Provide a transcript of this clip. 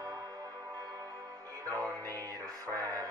You don't need a friend.